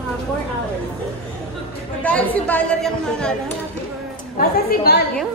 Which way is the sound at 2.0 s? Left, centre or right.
Centre.